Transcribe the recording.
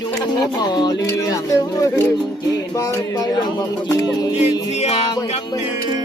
ดูผ่อเรื่อง เจียนเสียงกำเนิ